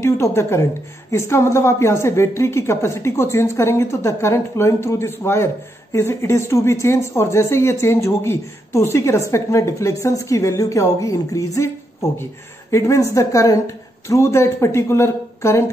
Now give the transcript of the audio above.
Of the current. इसका मतलब आप यहां से बैटरी की कैपेसिटी को चेंज करेंगे तो the current flowing through this wire it is to be change, और जैसे ये चेंज होगी तो उसी के रेस्पेक्ट में डिफ्लेक्शंस की वैल्यू क्या होगी, इंक्रीज होगी। It means the current through that particular current.